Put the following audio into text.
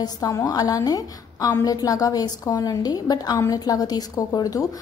వేస్తామో అలానే ఆమ్లెట్ లాగా వేసుకోవాలండి. బట్ ఆమ్లెట్ లాగా తీసుకోకూడదు.